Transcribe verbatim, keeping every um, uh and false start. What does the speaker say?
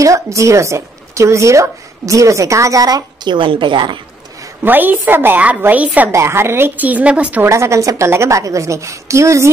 Zero से, Q zero zero से कहाँ जा रहा है, क्यू वन पे जा रहा है। वही सब है यार, वही सब है, हर एक चीज में बस थोड़ा सा कंसेप्ट अलग है, बाकी कुछ नहीं। क्यू।